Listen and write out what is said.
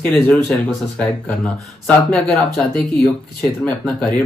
के लिए जरूर चैनल को सब्सक्राइब करना। साथ में अगर आप चाहते हैं कि योग के क्षेत्र में अपना करियर।